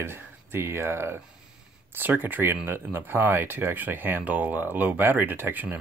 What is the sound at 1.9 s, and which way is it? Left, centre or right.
Speech, right.